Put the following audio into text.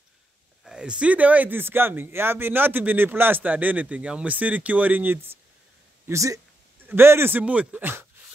See the way it is coming. I have not been plastered anything. I'm still curing it. You see, very smooth.